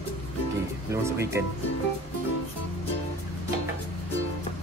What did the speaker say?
Okey, boleh masuk ikan.